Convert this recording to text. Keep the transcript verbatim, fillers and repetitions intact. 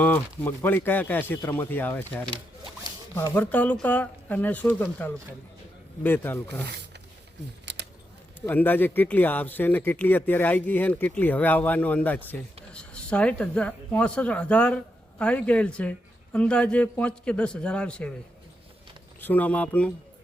મગફળી કયા કયા ક્ષેત્રમાંથી આવે છે હારી? ભાભર તાલુકા અને સુઈગામ તાલુકાની. બે તાલુકા. અંદાજે કેટલી આવશે અને કેટલી અત્યારે આવી ગઈ છે અને કેટલી હવે આવવાનો અંદાજ છે? સાઠ હજાર, પાંસઠ હજાર આવી ગયેલ છે. અંદાજે પાંચ કે દસ હજાર આવશે હવે. શું નામ આપનું?